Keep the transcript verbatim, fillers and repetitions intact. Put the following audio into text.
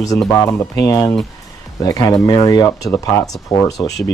In the bottom of the pan that kind of marry up to the pot support, so it should be.